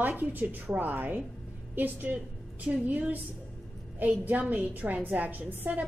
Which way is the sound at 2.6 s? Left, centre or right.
Centre.